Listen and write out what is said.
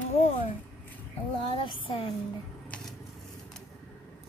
More. A lot of sand.